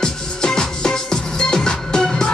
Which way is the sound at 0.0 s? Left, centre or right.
Centre.